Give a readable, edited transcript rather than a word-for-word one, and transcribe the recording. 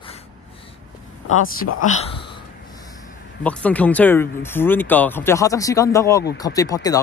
아, 씨발. 막상 경찰 부르니까 갑자기 화장실 간다고 하고 갑자기 밖에.